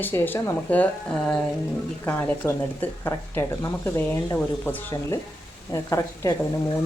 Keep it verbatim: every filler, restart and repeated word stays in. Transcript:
ശേഷം നമുക്ക് ഈ കാലൊക്കെ ഒന്നെടുത്ത് കറക്റ്റായിട്ട് നമുക്ക് വേണ്ട ഒരു പൊസിഷനിൽ കറക്റ്റായിട്ട് അതിന് മൂന്ന്.